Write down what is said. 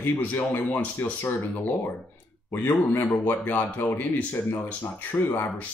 He was the only one still serving the Lord. Well, you'll remember what God told him. He said, no, that's not true. I've